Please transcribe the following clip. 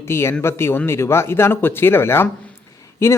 181 രൂപ. ഇതാണ് കൊച്ചിയിലെ വില. ഇനി.